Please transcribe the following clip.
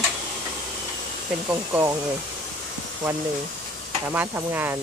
เป็นกองๆเลย วันหนึ่งสามารถทำงาน